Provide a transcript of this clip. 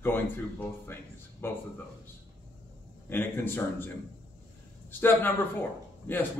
going through both things, both of those. And it concerns him. Step number 4. Yes,